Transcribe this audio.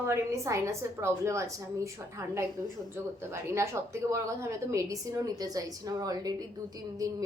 আমার এমনি সাইনাসের প্রবলেম আছে, আমি ঠান্ডা একদম সহ্য করতে পারি না। সব থেকে বড় কথা, আমি তো মেডিসিনও নিতে চাইছি না। আমার অলরেডি 2-3 দিন।